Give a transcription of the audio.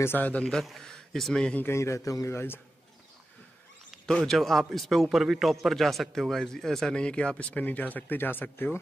शायद अंदर इसमें यहीं कहीं रहते होंगे गाइज। तो जब आप इस पे ऊपर भी टॉप पर जा सकते हो गाइज, ऐसा नहीं है कि आप इस पे नहीं जा सकते, जा सकते हो।